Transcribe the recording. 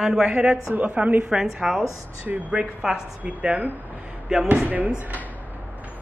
And we're headed to a family friend's house to break fast with them. They are Muslims.